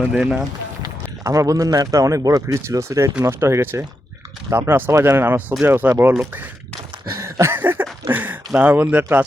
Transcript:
দেনা। আমার বন্ধুর না একটা অনেক বড় ফ্রিজ ছিল, সেটা একটু নষ্ট হয়ে গেছে। তা আপনারা সবাই জানেন আমরা সৌদি আরব সবাই বড় লোক। তা আমার বন্ধু একটা।